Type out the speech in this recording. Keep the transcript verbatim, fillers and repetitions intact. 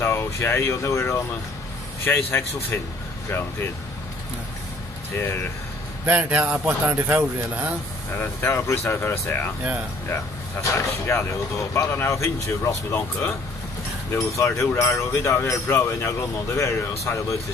Og sjey, og nu er hon sjey, seks og fimm kronor til. Det er Bare det er båtarna til fóru, eller ha? Ja, det var prisen vi för att säga. Ja. Ja, det ser ikke galt ut, og båtarna har finnes jo bra med langt. Nu flere turer, og vi har vært prøve inn i grunnen, det var jo særlig litt.